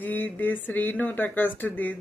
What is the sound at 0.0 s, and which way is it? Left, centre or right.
Speech, left.